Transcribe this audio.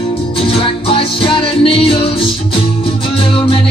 Tracked by scattered needles, little many.